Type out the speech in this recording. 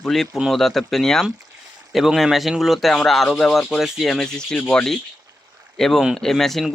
পুলি, 15 দাঁতের পেনিয়াম। এবং এই মেশিনগুলোতে আমরা আরও ব্যবহার করেছি MS steel body. এবং এই মেশিন।